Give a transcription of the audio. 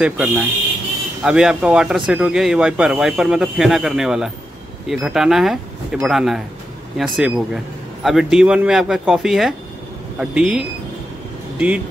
Save करना है। अभी आपका वाटर सेट हो गया। ये वाइपर, वाइपर मतलब फेना करने वाला, ये घटाना है, ये बढ़ाना है, यहाँ सेव हो गया। अभी D1 में आपका कॉफ़ी है और डी